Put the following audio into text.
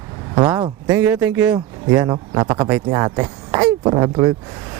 Wow, thank you, thank you. Yan oh, napakabait ni ate. Ay, 400.